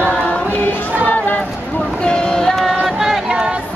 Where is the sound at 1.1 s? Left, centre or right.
Left.